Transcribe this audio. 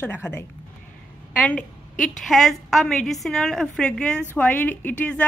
দেখা দেয়। And it has a medicinal fragrance while it is a